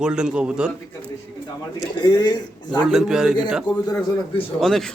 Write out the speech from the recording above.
Golden কবুতর, golden pair এই দুটা অনেক।